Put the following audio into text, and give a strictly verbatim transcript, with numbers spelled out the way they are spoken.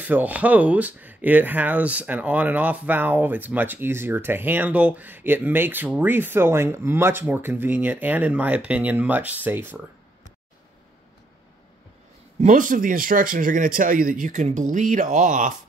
Hose. It has an on and off valve. It's much easier to handle. It makes refilling much more convenient and, in my opinion, much safer. Most of the instructions are gonna tell you that you can bleed off.